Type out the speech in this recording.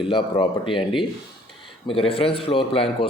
Villa property అండి. మీకు reference floor plan కోసం.